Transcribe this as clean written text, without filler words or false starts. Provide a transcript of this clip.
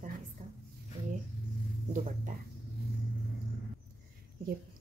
तरह इसका ये दुपट्टा है। ये।